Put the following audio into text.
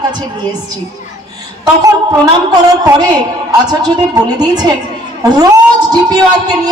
কাছে নিয়ে এসেছি। তখন প্রণাম করার পরে আচার্যদেব বলে দিয়েছেন, রোজ ডিপিওআরকে নিয়ে।